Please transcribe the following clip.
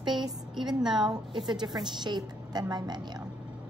Space, even though it's a different shape than my menu.